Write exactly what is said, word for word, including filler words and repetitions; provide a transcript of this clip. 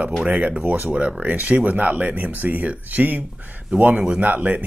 Up or they got divorced or whatever. And she was not letting him see his, she, the woman was not letting